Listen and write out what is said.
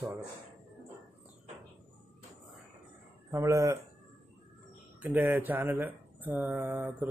സ്വാഗതം. നമ്മൾ എന്റെ ചാനൽ.